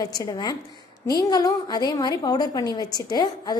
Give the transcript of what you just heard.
வச்சிடுவேன். நீங்களும் அதே மாதிரி பவுடர் பண்ணி வச்சுட்டு அது.